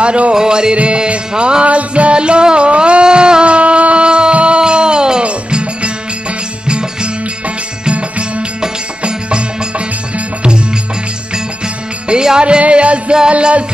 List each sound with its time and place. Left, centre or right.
0.0 s music: right
0.3 s music: right
1.6 s music: right
2.1 s music: right
3.4 s a sound: right
5.2 s music: right
12.1 s music: right